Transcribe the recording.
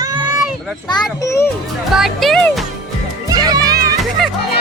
બાટી. બાટી.